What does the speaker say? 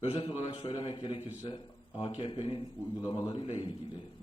Özet olarak söylemek gerekirse AKP'nin uygulamalarıyla ilgili.